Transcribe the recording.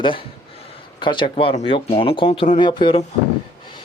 Kaçak var mı yok mu onun kontrolünü yapıyorum.